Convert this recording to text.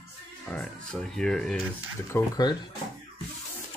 Alright, so here is the code card.